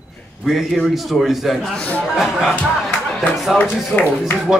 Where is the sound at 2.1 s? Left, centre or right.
Centre.